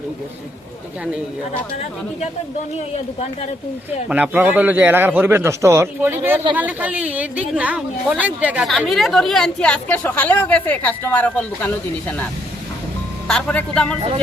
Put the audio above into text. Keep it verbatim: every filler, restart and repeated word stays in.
এখানে। মানে আপনার কথা হলো যে এলাকার পরিবেশ নষ্ট হওয়ার। পরিবেশ মানে খালি এদিক না, অনেক জায়গা। স্বামীরে ধরিয়ে আনছি, আজকে সকালেও গেছে কাস্টমার অকল দোকানও জিনিস আনার, তারপরে কুদামর।